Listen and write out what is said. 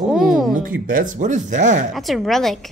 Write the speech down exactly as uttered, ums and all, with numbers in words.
Ooh, Mookie Betts. What is that? That's a relic.